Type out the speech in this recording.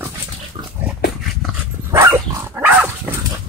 (no speech)